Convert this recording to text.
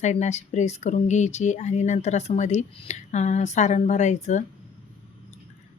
साईडनं अशी प्रेस करून घ्यायची आणि नंतर असं मध्ये सारण भरायचं.